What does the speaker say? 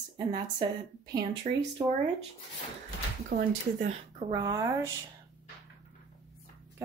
And that's a pantry storage. Go into the garage.